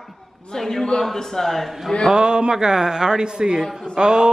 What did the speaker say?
Let your mom decide. Yeah. Oh my God, I already see it. Oh.